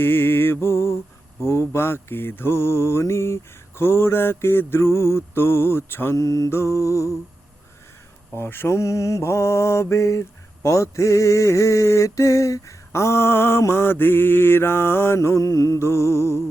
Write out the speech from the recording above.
দেব বোবাকে ধ্বনি, খোড়াকে দ্রুত ছন্দ। অসম্ভবের পথে হেঁটে আমাদের আনন্দ।